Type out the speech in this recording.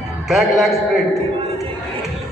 Back leg split.